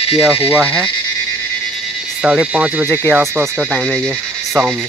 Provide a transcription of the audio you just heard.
किया हुआ है। 5:30 बजे के आसपास का टाइम है ये शाम।